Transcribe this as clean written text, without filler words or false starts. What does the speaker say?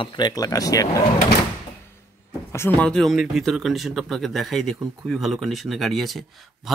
মাত্র 1,80,000 টাকা। আসুন মারুতি অমনির ভিতরের কন্ডিশনটা আপনাকে দেখাই। দেখুন খুবই ভালো কন্ডিশনের গাড়ি আছে।